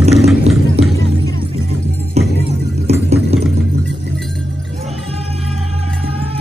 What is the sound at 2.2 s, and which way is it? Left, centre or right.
Music, right.